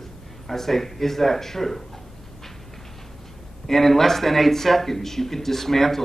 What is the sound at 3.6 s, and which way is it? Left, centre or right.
Speech, centre.